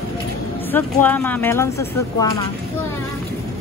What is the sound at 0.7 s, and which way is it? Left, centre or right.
Speech, centre.